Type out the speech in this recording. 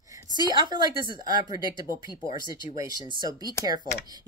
See, I feel like this is unpredictable people or situations, so be careful.